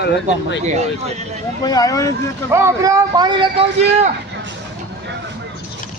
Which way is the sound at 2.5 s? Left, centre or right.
Centre.